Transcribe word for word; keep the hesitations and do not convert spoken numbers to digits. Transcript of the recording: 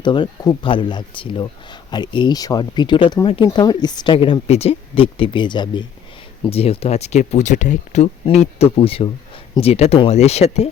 আমার খুব ভালো লাগছিল। আর এই শর্ট ভিডিওটা তোমরা কিন্তু আমার ইনস্টাগ্রাম পেজে দেখতে পেয়ে যাবে। যেহেতু আজকের পুজোটা একটু নৃত্য পুজো, যেটা তোমাদের সাথে।